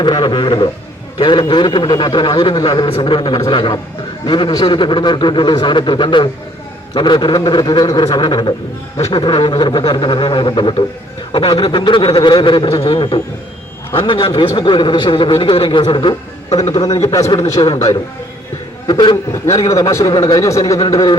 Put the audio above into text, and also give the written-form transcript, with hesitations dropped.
പോകരുത്. കേവലം ജോലിക്ക് വേണ്ടി മാത്രമായിരുന്നില്ല അവരുടെ സമരമെന്ന് മനസ്സിലാക്കണം. നീതി നിഷേധിക്കപ്പെടുന്നവർക്ക് വേണ്ടിയുള്ള ഈ സമരത്തിൽ പണ്ട് നമ്മുടെ തിരുവനന്തപുരത്ത് ഇതേ ഒരു സമരം നടന്നു, വിഷ്ണു പ്രണവ് എന്ന ചെറുപ്പക്കാരന്റെ മരണവുമായി ബന്ധപ്പെട്ടു. അപ്പൊ അതിന് പിന്തുണ കൊടുത്ത കുറെ പേരെ പിടിച്ച് ജയിലിട്ടു. അന്ന് ഞാൻ ഫേസ്ബുക്ക് വഴി പ്രതിഷേധിച്ചപ്പോൾ എനിക്കെതിരെ കേസെടുത്തു. അതിനെ തുടർന്ന് എനിക്ക് പാസ്പോർട്ട് നിഷേധം ഉണ്ടായിരുന്നു. ഇപ്പോഴും ഞാനിങ്ങനെ തമാശ രൂപമാണ്. കഴിഞ്ഞ ദിവസം എനിക്ക് ഒന്ന് രണ്ട് പേര്.